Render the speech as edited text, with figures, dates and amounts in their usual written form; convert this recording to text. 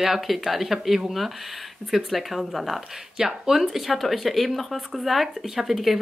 Ja, okay, egal. Ich habe eh Hunger. Jetzt gibt's leckeren Salat. Ja, und ich hatte euch ja eben noch was gesagt. Ich habe ja die